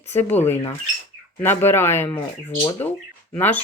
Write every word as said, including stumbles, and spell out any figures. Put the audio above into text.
Цибулина. Набираємо воду в наш